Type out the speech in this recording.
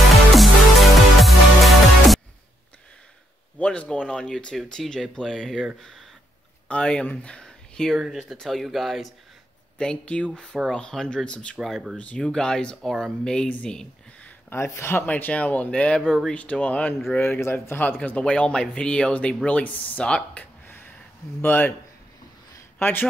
What is going on, YouTube? TJ Player here. I am here just to tell you guys thank you for 100 subscribers. You guys are amazing. I thought my channel will never reach to 100 because I thought because the way all my videos, they really suck. But I try.